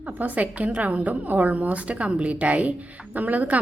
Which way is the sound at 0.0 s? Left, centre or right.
Centre.